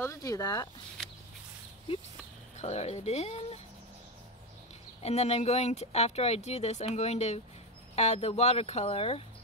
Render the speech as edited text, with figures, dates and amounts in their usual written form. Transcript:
To do that. Oops, color it in. And then I'm going to, after I do this, I'm going to add the watercolor.